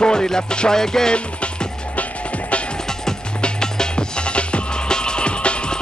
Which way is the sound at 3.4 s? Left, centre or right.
Left.